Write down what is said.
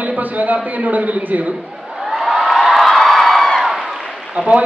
ഇപ്പൊ ശിവകാർത്തികേയന്റെ കൂടെ ഒരു ഫിലിം ചെയ്തു. അപ്പോൾ.